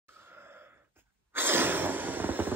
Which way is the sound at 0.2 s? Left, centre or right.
Right.